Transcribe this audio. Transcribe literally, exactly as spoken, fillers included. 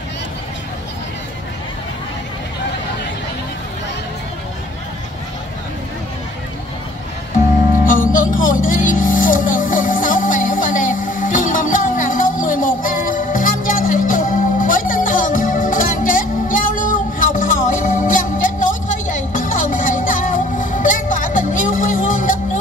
Hưởng ứng hội thi Phụ nữ quận sáu khỏe và đẹp, trường mầm non Rạng Đông mười một A tham gia thể dục với tinh thần đoàn kết, giao lưu, học hỏi nhằm kết nối khơi dậy tinh thần thể thao, lan tỏa tình yêu quê hương đất nước.